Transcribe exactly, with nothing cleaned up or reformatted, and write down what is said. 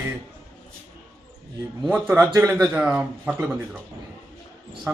ಈ ಮೂವತ್ತು ರಾಜ್ಯಗಳಿಂದ ಜ ಮಕ್ಕಳು ಬಂದಿದ್ದರು.